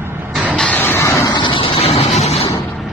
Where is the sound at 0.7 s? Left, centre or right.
Left.